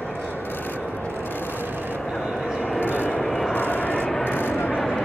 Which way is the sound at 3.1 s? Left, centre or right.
Centre.